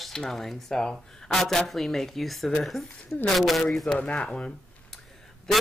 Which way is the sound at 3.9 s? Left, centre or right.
Left.